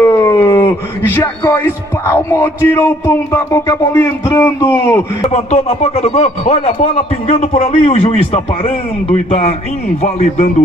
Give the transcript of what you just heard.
Jacó espalmou, tirou o pão da boca, a bolinha entrando, levantou na boca do gol, olha a bola pingando por ali, o juiz está parando e está invalidando.